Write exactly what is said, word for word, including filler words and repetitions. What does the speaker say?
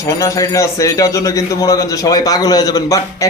ঝর্ণা শাড়ি আছে, এটার জন্য কিন্তু মনে করেন যে সবাই পাগল হয়ে যাবেন, বাট।